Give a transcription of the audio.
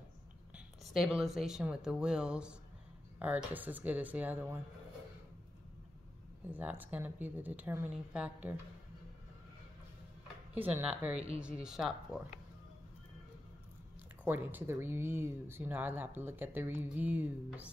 Stabilization with the wheels are just as good as the other one, because that's going to be the determining factor. These are not very easy to shop for, according to the reviews. You know, I'll have to look at the reviews.